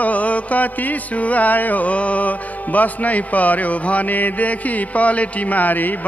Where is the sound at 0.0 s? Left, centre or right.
Left.